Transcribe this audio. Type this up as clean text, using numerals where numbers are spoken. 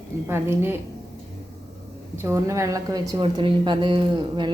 ഇനിയിപ്പോൾ അതിന് ചോറിന് വെള്ളമൊക്കെ വെച്ച് കൊടുത്തിട്ട് ഇനിയിപ്പോൾ അത് വെള്ളം.